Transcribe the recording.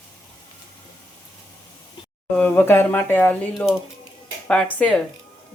વઘાર માટે આ લીલો પાટ છે.